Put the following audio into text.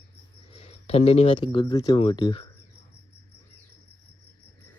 ઠંડીની વાત ગોદડું છે મોટું.